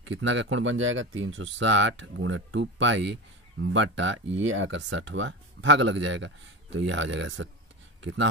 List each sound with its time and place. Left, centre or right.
0.0 s speech: right